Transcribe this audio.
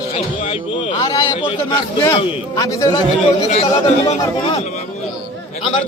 আর আয়া পড়তে মাছ নিয়ে আমি যে লাগে তাহলে আবার মারবো না আমার।